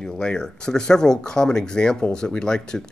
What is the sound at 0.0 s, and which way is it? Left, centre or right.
Speech, centre.